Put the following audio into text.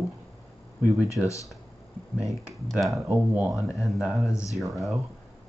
We would just make that a 1 and that a 0.